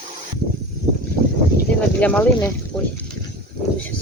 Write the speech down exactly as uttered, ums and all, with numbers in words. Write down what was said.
Єдина біля малини. Ой, дивлюся.